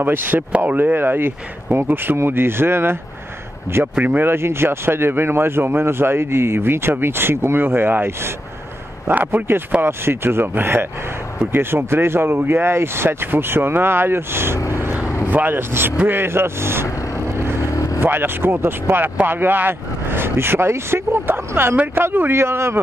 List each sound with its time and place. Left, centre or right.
0.0 s speech: right
3.9 s speech: right
4.2 s speech: right
14.7 s vehicle: right
15.2 s speech: right
17.7 s vehicle: left
18.0 s speech: right
22.3 s speech: right